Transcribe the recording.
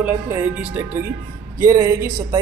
Length रहेगी इस tractor की, ये रहेगी 27।